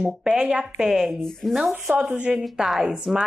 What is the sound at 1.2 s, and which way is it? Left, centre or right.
Speech, centre.